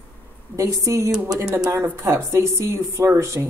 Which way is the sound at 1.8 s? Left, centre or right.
Right.